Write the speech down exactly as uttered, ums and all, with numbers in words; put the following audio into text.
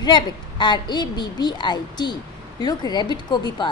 Rabbit, R A B B I T. लोग rabbit को भी पालते।